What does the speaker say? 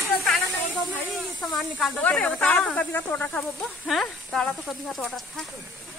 ताला तोड़ दो भाई, ये सामान निकाल दो। ताला तो कभी का तोड़ रखा बब्बू। हैं? ताला तो कभी का तोड़ रखा।